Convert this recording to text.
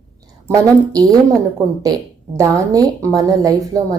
మనం ఏమనుకుంటే దాన్నే మన లైఫ్లో.